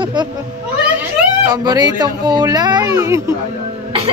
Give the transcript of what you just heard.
Paboritong kulay.